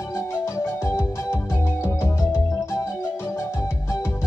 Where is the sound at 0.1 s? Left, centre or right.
Left.